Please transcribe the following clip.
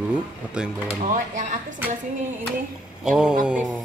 Dulu atau yang bawah dulu? Oh, yang aktif sebelah sini, ini yang belum aktif.